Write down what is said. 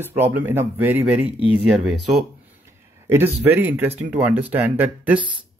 Problem in a very, very easier way. So it is very interesting to understand that this